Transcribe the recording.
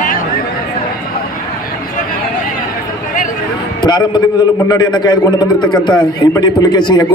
ಪ್ರಾರಂಭದಿಂದಲೂ ಮುನ್ನಡೆಯನ್ನು ಕಾಯ್ದುಕೊಂಡು ಬಂದಿರತಕ್ಕಂಥ ಇಮ್ಮಡಿ ಪುಲಕೇಶಿ.